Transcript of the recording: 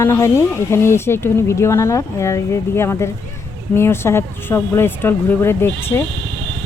হয়নি, এখানে এসে একটুখানি ভিডিও বানালাম। আর এদিকে আমাদের মেয়র সাহেব সবগুলো স্টল ঘুরে ঘুরে দেখছে।